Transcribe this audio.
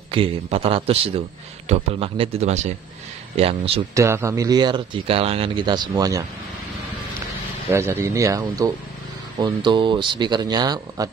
G400 itu double magnet itu Mas ya, yang sudah familiar di kalangan kita semuanya. Ya, jadi ini ya untuk speakernya.